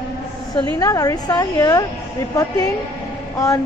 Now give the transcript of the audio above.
Selina Larissa here, reporting on